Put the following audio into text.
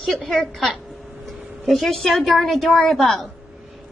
Cute haircut. Because you're so darn adorable.